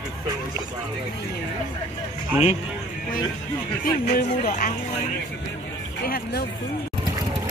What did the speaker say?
Ừ. Chứ mình mua đồ ăn. We have no food.